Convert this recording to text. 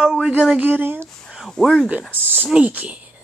Are we gonna get in? We're gonna sneak in.